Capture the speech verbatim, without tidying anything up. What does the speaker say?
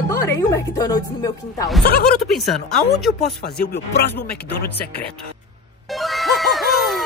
Adorei o McDonald's no meu quintal. Só que agora eu tô pensando, aonde eu posso fazer o meu próximo McDonald's secreto?